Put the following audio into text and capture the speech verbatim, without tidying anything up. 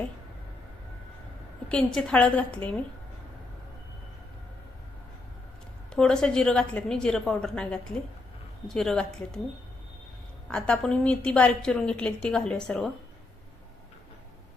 किंचित हळद घातली मी, थोडंसं जिरं घातलेत मी, जिरं पावडर नाही घातली, जिरं घातलेत मी. आता आपण ही मेथी बारीक चिरून घेतलेली ती घालूया सर्व.